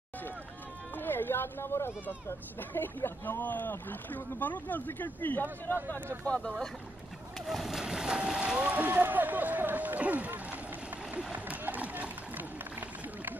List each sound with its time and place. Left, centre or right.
0.9 s speech: left
6.2 s speech: centre
7.4 s boat: centre; by 10.6 s right
11.3 s run: right